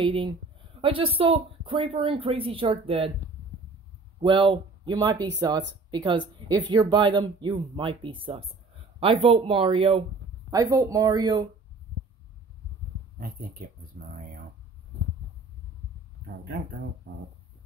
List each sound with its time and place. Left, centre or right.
0.0 s speech: centre
4.2 s speech: centre
5.1 s speech: right
5.9 s a woman's voice: centre
13.9 s a sound: right